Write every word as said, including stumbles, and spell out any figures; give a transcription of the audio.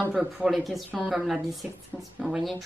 Pour les questions comme la bisexualité, vous voyez.